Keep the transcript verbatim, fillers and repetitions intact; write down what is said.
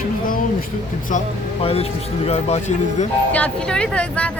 Daha olmuştu. Timsah paylaşmıştınız galiba bahçenizde. Ya Florida zaten.